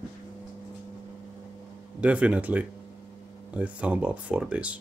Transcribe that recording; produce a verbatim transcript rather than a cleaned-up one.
Definitely a thumb up for this.